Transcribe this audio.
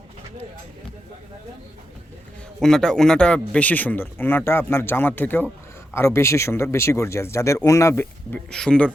ওড়নাটা বেশি সুন্দর, ওড়নাটা আপনার জামার থেকেও আরও বেশি সুন্দর, বেশি গর্জিয়াস। যাদের ওড়না সুন্দর।